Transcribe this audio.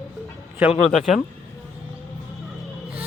খেয়াল করে দেখেন।